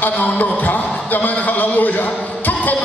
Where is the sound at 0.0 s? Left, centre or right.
Left.